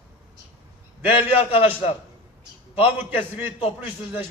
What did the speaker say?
Değerli arkadaşlar, pamuk kesimi toplu sözleşmesi.